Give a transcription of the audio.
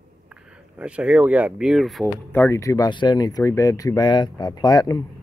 All right, so here we got beautiful 32 by 73 bed, 2 bath by Platinum.